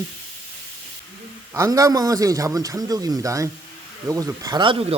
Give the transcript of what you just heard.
안강망 선생이 잡은 참조기입니다. 요것을 바라조기라고.